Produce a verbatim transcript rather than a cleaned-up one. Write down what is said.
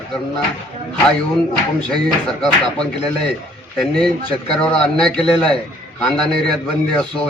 सरकारनं हा येऊन हुकुमशाही सरकार स्थापन केलेलं आहे. त्यांनी शेतकऱ्यावर अन्याय केलेला आहे. कांदा निर्यात बंदी असो.